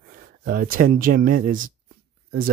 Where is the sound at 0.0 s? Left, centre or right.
Right.